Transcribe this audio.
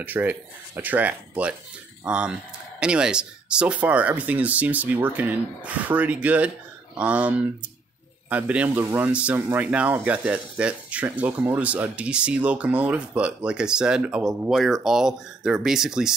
A track. But anyways, so far everything seems to be working pretty good. I've been able to run some right now. I've got that locomotive's a DC locomotive, but like I said, I will wire all. There are basically